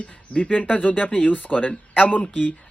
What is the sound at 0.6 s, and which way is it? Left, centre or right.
Speech, left.